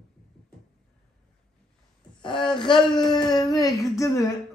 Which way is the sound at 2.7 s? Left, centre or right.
Centre.